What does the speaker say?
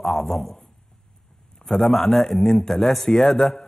أعظمه. فده معناه ان انت لا سيادة.